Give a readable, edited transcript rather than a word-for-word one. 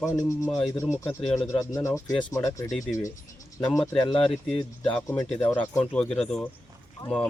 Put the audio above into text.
ನಿಮ್ಮ ಇದ್ರ ಮುಖಾಂತರ ಹೇಳಿದ್ರು, ಅದನ್ನ ನಾವು ಫೇಸ್ ಮಾಡೋಕೆ ರೆಡಿ ಇದ್ದೀವಿ. ನಮ್ಮ ಹತ್ರ ಎಲ್ಲ ರೀತಿ ಡಾಕ್ಯುಮೆಂಟ್ ಇದೆ, ಅವ್ರ ಅಕೌಂಟ್ ಹೋಗಿರೋದು.